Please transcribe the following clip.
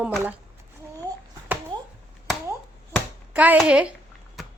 मला काय हे?